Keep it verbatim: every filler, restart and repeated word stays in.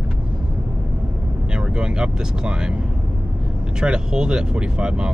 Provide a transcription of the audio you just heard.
And we're going up this climb. I try to hold it at forty-five miles.